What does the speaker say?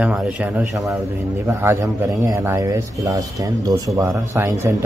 हमारे चैनल शमा उर्दू हिंदी पर आज हम करेंगे NIOS class 10 212 science and.